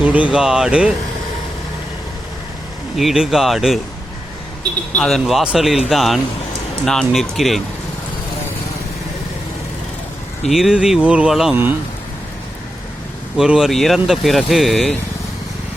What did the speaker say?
சுடுகாடு இடுகாடு, அதன் வாசலில்தான் நான் நிற்கிறேன். இறுதி ஊர்வலம் ஒருவர் இறந்த பிறகு.